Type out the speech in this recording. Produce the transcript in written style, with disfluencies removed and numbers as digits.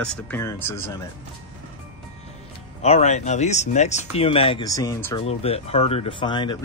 Appearances in it. All right, now these next few magazines are a little bit harder to find, at